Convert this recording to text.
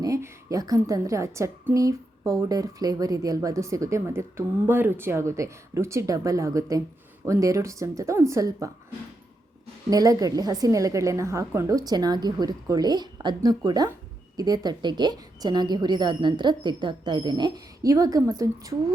ಯಾಕಂತಂದರೆ ಆ chutney powder flavour ಇದೆಯಲ್ವ, ಅದು ಸಿಗುತ್ತೆ ಮತ್ತು ತುಂಬ ರುಚಿ ಆಗುತ್ತೆ, ರುಚಿ ಡಬಲ್ ಆಗುತ್ತೆ. ಒಂದೆರಡು ಚಮಚದ ಒಂದು ಸ್ವಲ್ಪ ನೆಲಗಡಲೆ, ಹಸಿ ನೆಲಗಡಲೆನ ಹಾಕ್ಕೊಂಡು ಚೆನ್ನಾಗಿ ಹುರಿದುಕೊಳ್ಳಿ. ಅದನ್ನು ಕೂಡ ಇದೇ ತಟ್ಟೆಗೆ ಚೆನ್ನಾಗಿ ಹುರಿದಾದ ನಂತರ ತೆಗೆದಾಕ್ತಾ ಇದ್ದೇನೆ. ಇವಾಗ ಮತ್ತೊಂದು ಚೂರು.